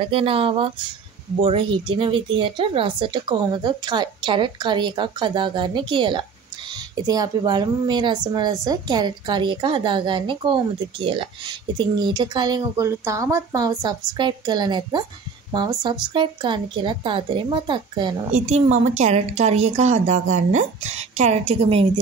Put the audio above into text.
අරගෙන ආවා බොර හිටින විදිහට රසට කොහොමද කැරට් කරි එකක් හදාගන්නේ කියලා. ඉතින් අපි බලමු මේ රසම රස කැරට් කරි එක හදාගන්නේ කොහොමද කියලා. ඉතින් ඊට කලින් ඔයගොල්ලෝ තාමත් මාව සබ්ස්ක්‍රයිබ් කරලා නැත්නම් මාව සබ්ස්ක්‍රයිබ් කරන්න කියලාත් ආදරෙන් මතක් කරනවා. ඉතින් මම කැරට් කරි එක හදාගන්න කැරට් එක මේ විදිහට.